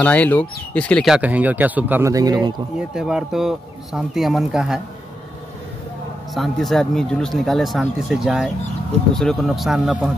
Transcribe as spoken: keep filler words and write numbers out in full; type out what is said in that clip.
मनाए लोग, इसके लिए क्या कहेंगे और क्या शुभकामना देंगे लोगों को? ये त्यौहार तो शांति अमन का है। शांति से आदमी जुलूस निकाले, शांति से जाए, एक दूसरे को नुकसान न पहुँचे।